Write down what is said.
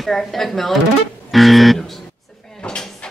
Arthur. Macmillan. Sofranios. Sofranios.